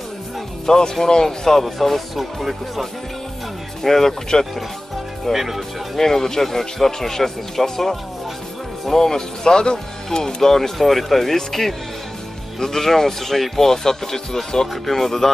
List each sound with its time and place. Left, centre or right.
0.7 s speech: centre
3.8 s speech: centre
5.3 s speech: centre
5.9 s speech: centre
10.1 s speech: centre